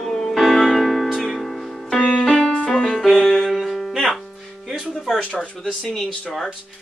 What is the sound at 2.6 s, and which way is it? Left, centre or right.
Music, centre.